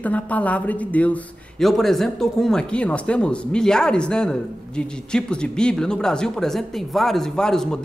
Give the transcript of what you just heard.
Na palavra de Deus. Eu, por exemplo, estou com uma aqui, nós temos milhares, né, de tipos de Bíblia. No Brasil, por exemplo, tem vários e vários modelos.